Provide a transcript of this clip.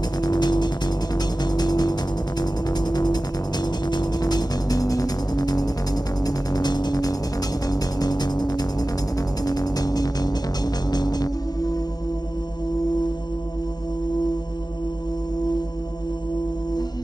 (no speech)